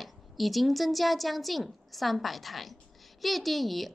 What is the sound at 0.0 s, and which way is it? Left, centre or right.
A woman's voice, centre.